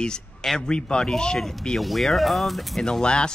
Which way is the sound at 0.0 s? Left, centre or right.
Centre.